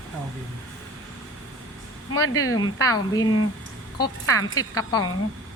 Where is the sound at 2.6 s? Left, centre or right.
Centre.